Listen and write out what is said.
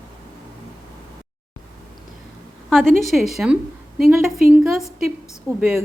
അതിനുശേഷം നിങ്ങളുടെ fingers tips ഉപയോഗിച്ച്.